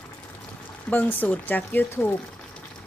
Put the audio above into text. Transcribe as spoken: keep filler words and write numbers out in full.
เบิ่งสูตรจาก YouTube.